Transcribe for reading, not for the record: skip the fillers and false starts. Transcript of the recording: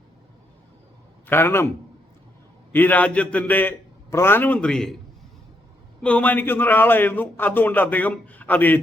കാരണം ഈ രാജ്യത്തിന്റെ പ്രധാനമന്ത്രിയെ ബഹുമാനിക്കുന്ന ഒരാളായിരുന്നു. അതുകൊണ്ട് അദ്ദേഹം അത്.